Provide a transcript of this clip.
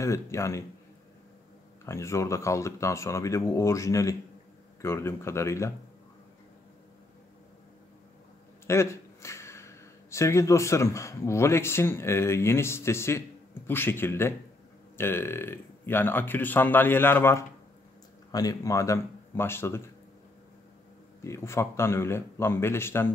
Evet, yani hani zorda kaldıktan sonra bir de bu orijinali gördüğüm kadarıyla. Evet. Sevgili dostlarım, Volex'in yeni sitesi bu şekilde. Yani akülü sandalyeler var. Hani madem başladık, bir ufaktan öyle lan beleşten.